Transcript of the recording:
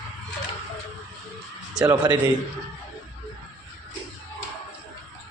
ચલો, ફરીથી.